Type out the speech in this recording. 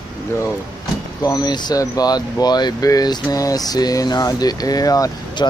Yo, call me say bad boy business in the air.